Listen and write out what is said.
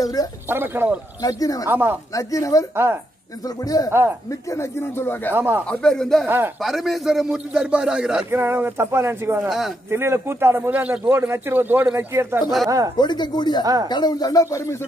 பரமக்கடவுள் நக்கினவர். ஆமா, நக்கினவர் சொல்லக்கூடிய மிக்க நக்கினு சொல்லுவாங்க. ஆமா, அப்பேர் வந்து பரமேஸ்வர மூர்த்தி தர்பார் ஆகிறார். தப்பா நினைச்சுக்குவாங்க. தில்லையில கூத்தாடும் போது அந்த தோடு நச்சிருவ தோடு நக்கி எடுத்தார். கொடுக்கக்கூடிய கடவுள் தான் பரமேஸ்வர.